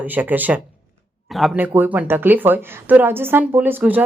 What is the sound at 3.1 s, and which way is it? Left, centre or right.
Speech, right.